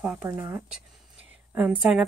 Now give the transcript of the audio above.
Floppernaut. Sign up.